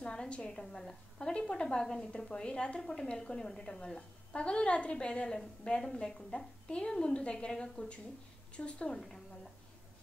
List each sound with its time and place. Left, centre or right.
0.0 s a woman's voice: centre